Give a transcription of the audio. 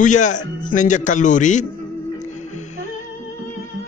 தூய நெஞ்ச கல்லூரி.